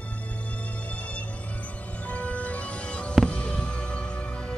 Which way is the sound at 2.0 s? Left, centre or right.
Left.